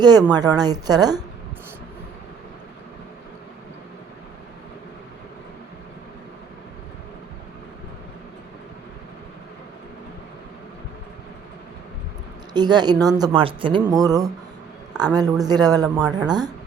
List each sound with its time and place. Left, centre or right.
0.0 s speech: centre
12.5 s speech: centre